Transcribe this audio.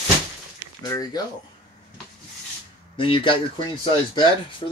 There you go. Then you've got your queen size bed for